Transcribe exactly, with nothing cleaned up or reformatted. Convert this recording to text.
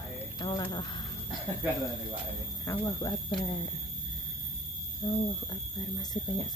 Allah. Allahu Akbar. Allahu Akbar, masih banyak.